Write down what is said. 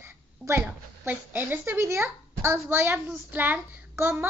Bueno, pues en este vídeo os voy a mostrar cómo